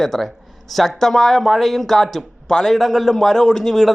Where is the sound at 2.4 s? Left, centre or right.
Centre.